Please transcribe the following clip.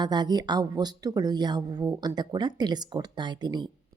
ಹಾಗಾಗಿ ಆ ವಸ್ತುಗಳು ಯಾವುವು ಅಂತ ಕೂಡ ತಿಳಿಸ್ಕೊಡ್ತಾ ಇದ್ದೀನಿ.